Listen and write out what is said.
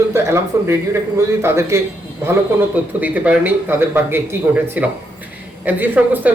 Alarm phone radio technology তাদেরকে ভালো কোনো তথ্য দিতে পারেনি তাদের ভাগ্যে কি ঘটেছিল। এনজিও সংস্থার।